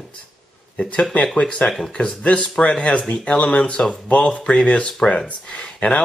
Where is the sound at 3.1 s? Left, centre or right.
Left.